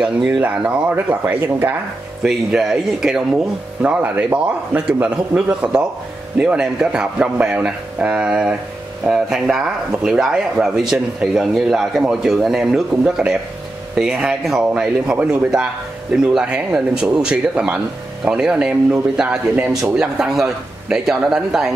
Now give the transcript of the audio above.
Gần như là nó rất là khỏe cho con cá, vì rễ với cây rau muống nó là rễ bó, nói chung là nó hút nước rất là tốt. Nếu anh em kết hợp rong bèo nè, than đá, vật liệu đáy và vi sinh thì gần như là cái môi trường anh em nước cũng rất là đẹp. Thì hai cái hồ này Liêm không phải nuôi beta, Liêm nuôi la hán nên Liêm sủi oxy rất là mạnh. Còn nếu anh em nuôi beta thì anh em sủi lăn tăng thôi để cho nó đánh tan.